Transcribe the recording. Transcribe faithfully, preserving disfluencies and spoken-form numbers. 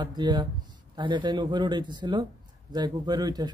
হাত দিয়া টাইনে টাইনে উপরে উঠাইতেছিল, যাই উপরে উঠে।